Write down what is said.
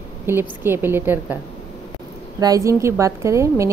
Philips के epilator का। Pricing की बात करें, मैंने